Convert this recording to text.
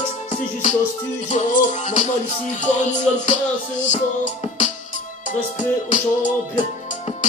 C'est juste un studio. Normal ici, pas nous l'homme casse pas. Respect aux gens bien.